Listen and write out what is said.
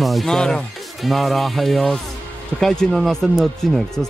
Nara. Nara, hejos. Czekajcie na następny odcinek, co?